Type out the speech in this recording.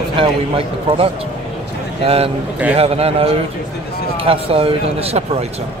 How we make the product, and you have an anode, a cathode and a separator.